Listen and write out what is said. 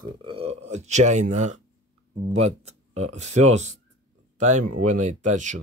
China, but first time when I touch.